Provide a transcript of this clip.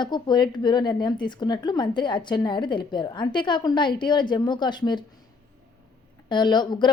Polit bureau నిర్ణయం తీసుకున్నట్లు మంత్రి అచ్చెన్నాయుడు తెలిపారు. అంతేకాకుండా ఇటీవల జమ్మూ కాశ్మీర్ లో ఉగ్ర.